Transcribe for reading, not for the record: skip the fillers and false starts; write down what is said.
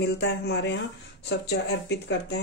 मिलता है हमारे यहाँ, सब अर्पित करते हैं।